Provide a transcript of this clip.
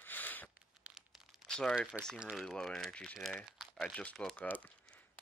Sorry if I seem really low energy today. I just woke up.